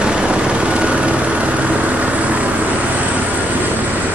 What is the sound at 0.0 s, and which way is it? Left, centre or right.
Vehicle, right.